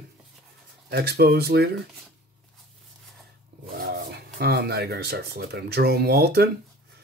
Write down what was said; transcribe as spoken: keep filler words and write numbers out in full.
Expos leader. Wow. I'm not even going to start flipping him. Jerome Walton.